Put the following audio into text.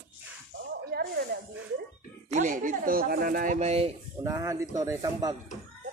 Oh, unyari ra na buong diri. Dili dito kana na may unahan dito na sambag.